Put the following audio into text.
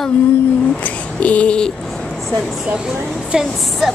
Since Subway? Since.